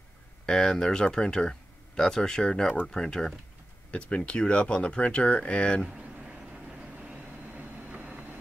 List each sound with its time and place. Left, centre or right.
0.5 s speech: centre
3.9 s speech: left
6.2 s vehicle: centre
7.3 s vehicle: right